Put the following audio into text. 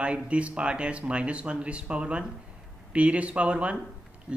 Write this part as minus 1 raised to power 1, p raised to power 1.